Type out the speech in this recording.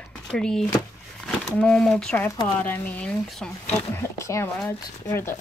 Pretty normal tripod, I mean, because I'm holding the camera, or the